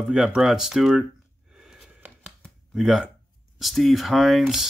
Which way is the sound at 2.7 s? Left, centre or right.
Centre.